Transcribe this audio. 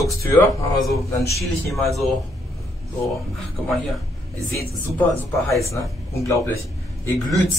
Tür. Also dann schiele ich hier mal so, ach guck mal hier. Ihr seht, super, super heiß, ne? Unglaublich. Hier glüht's.